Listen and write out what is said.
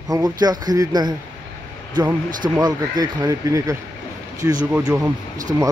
हमको क्या ख़रीदना है जो हम इस्तेमाल करते हैं खाने पीने का चीज़ों को जो हम इस्तेमाल।